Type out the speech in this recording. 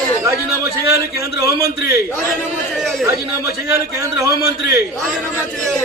రాజీనామా చేయాలి కేంద్ర హోంమంత్రి. రాజీనామా చేయాలి కేంద్ర హోంమంత్రి.